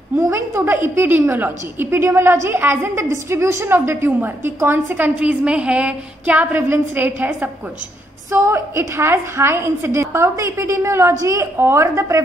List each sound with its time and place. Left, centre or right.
0.3 s a woman's voice: right
8.3 s a woman's voice: right